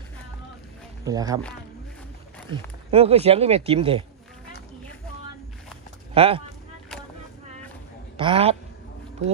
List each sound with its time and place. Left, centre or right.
1.0 s speech: centre
2.5 s speech: right
6.1 s speech: centre
8.2 s speech: centre